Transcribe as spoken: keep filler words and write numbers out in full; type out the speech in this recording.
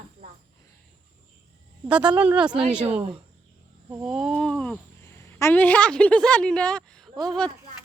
দাদা লন্ডন আসলো নি সময়? ও, আমি আমি জানি না। ও।